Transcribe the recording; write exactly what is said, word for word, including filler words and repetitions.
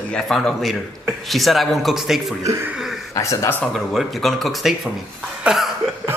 I found out later. She said, I won't cook steak for you. I said, that's not gonna work. You're gonna cook steak for me.